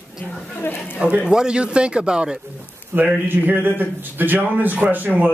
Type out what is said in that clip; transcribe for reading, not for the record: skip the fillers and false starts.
Okay. What do you think about it? Larry, did you hear that the gentleman's question was?